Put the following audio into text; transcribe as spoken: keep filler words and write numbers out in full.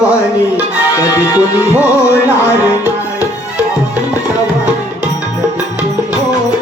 वाणी कधी कोणी होणार नाही. बाबा तुमच्या वाणी कधी कोणी.